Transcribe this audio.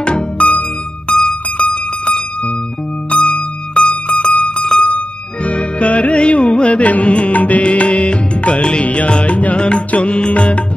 കരയുവതെന്തേ കളിയായി ഞാൻ ചൊന്ന.